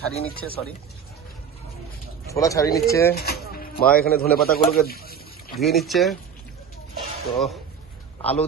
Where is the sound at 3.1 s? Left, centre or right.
Left.